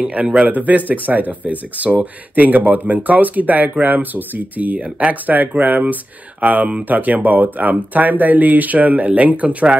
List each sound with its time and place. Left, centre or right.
0.1 s speech: right
4.7 s speech: right
5.2 s speech: right